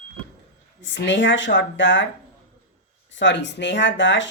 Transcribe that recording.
Sneha Sardar, sorry, Sneha Das.